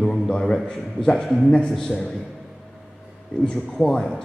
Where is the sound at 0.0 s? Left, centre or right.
Centre.